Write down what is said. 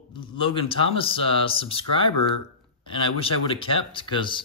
Logan Thomas subscriber, and I wish I would have kept because